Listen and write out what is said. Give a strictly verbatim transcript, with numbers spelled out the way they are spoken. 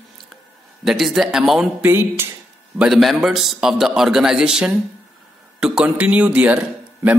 That is the amount paid by the members of the organization to continue their.